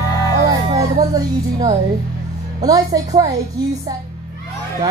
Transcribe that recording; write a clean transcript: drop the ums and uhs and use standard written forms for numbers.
Alright, for the ones that you do know, when I say Craig, you say...